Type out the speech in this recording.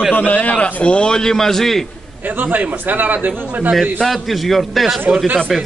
Τον αέρα όλοι μαζί. Εδώ θα είμαστε. Ένα ραντεβού μετά τις γιορτές, ότι τα παιδιά.